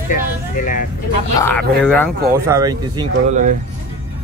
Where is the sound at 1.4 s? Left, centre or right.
Centre.